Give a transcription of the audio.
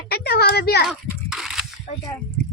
এটা হবে বিয়া। ওইটা।